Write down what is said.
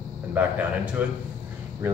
And back down into it. Really.